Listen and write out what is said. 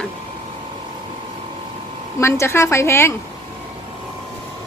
มันจะค่าไฟแพง